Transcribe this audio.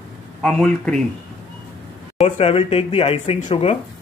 Amul cream. First I will take the icing sugar.